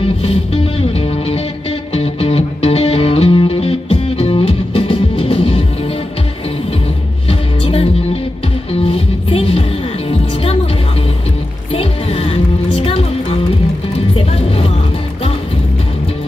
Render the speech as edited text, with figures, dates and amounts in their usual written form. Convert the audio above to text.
1番センター近本、センター近本、背番号5。